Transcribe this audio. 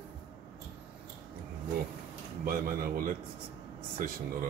So, bei meiner Roulette-Session oder